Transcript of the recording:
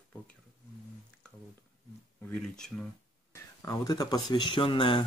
Покер колоду увеличенную. А вот это посвященная.